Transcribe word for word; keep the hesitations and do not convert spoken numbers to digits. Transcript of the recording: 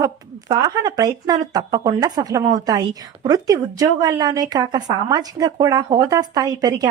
వాహన ప్రయత్నాలు తప్పకుండా సఫలమవుతాయి. వృత్తి ఉద్యోగాల్లోనే కాక సామాజికంగా కూడా హోదా స్థాయి పెరిగే.